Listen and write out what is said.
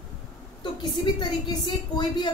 तो किसी भी तरीके से कोई भी।